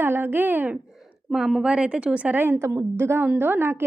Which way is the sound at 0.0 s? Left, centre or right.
Right.